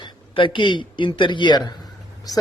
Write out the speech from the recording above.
Такий інтер'єр.